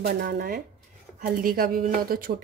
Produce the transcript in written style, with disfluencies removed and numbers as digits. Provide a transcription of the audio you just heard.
बनाना है। हल्दी का भी बनाओ तो छोटे।